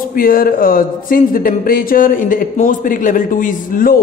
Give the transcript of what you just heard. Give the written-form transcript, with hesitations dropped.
Since the temperature in the atmospheric level 2 is low,